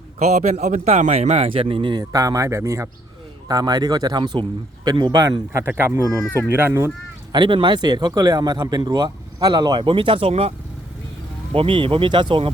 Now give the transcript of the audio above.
เขาเอาเป็นตาใหม่มากเช่นนี่นี่ตาไม้แบบนี้ครับ ตาไม้ที่เขาจะทำสุ่มเป็นหมู่บ้านหัตถกรรมนู่นๆสุ่มอยู่ด้านนู้น อันนี้เป็นไม้เศษเขาก็เลยเอามาทำเป็นรั้วอันละลอยบ่มีจัดส่งเนาะ บ่มีจัดส่งครับ